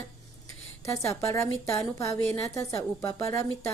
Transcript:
dasapāramitānubhāvena dasaupapāramitānubhāvena.